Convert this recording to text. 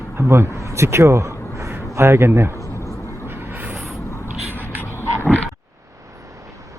한번 지켜봐야겠네요.